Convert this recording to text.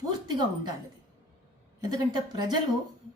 పూర్తిగా ఉండాలి అది. ఎందుకంటే ప్రజలు